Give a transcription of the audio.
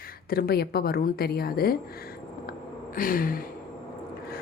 திரும்ப எப்போ வரும்னு தெரியாது.